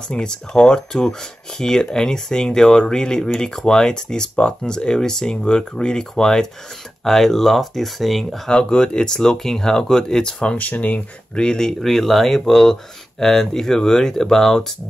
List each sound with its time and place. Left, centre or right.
0.1 s speech: left; by 8.4 s centre
8.5 s speech: left
10.4 s speech: left
10.7 s speech: left
11.3 s speech: centre